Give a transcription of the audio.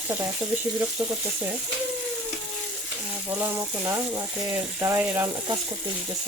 এত বেশি বিরক্ত করতেছে বলার মতো না, আমাকে দাঁড়ায় রান্না কাজ করতে দিতেছে।